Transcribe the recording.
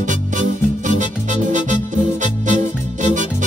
(no speech)